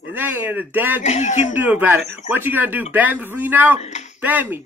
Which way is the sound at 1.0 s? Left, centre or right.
Left.